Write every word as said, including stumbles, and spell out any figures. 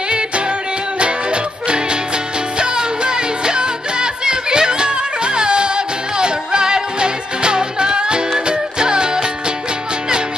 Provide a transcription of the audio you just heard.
Dirty little freaks. So raise your glass if you are wrong in all the right ways, all my underdogs. We will never be.